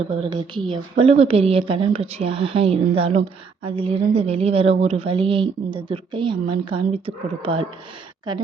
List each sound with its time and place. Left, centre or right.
0.2 s speech: centre